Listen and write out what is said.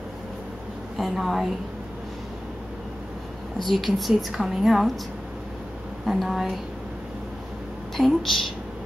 And I, as you can see, it's coming out, and I pinch.